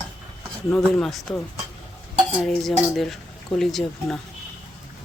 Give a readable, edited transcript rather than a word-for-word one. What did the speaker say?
নদীর মাছ তো। আর এই যে আমাদের কলিজা ভুনা।